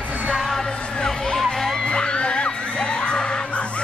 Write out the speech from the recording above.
Now there's many.